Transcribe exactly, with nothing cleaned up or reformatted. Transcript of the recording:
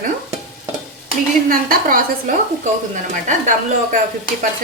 మిగిలిందంతా ప్రాసెస్లో కుక్ అవుతుంది అనమాట. దమ్లో ఒక ఫిఫ్టీ పర్సెంట్.